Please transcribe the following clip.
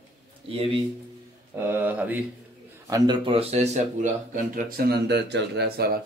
ये भी अभी अंडर प्रोसेस है, पूरा कंस्ट्रक्शन अंडर चल रहा है सारा।